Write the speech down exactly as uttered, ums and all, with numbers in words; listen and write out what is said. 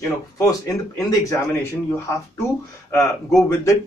You know, first in the in the examination, you have to uh, go with the